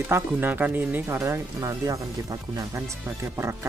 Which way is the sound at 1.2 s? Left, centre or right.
Right.